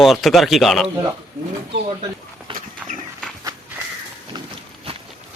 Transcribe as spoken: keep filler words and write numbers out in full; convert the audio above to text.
പുറത്തേക്ക് ഇറക്കി കാണാം.